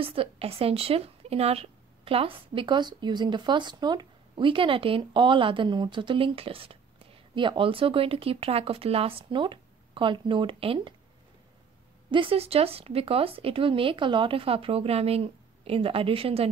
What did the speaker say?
Is the essential in our class because using the first node, we can attain all other nodes of the linked list. We are also going to keep track of the last node called nodeEnd. This is just because it will make a lot of our programming in the additions and